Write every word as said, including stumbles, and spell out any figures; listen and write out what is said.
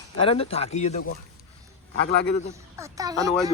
અરે અંદર થાકી જતો કોક, થાક લાગે તો અને ઓય.